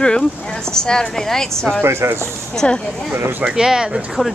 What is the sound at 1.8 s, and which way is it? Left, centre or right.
Speech, right.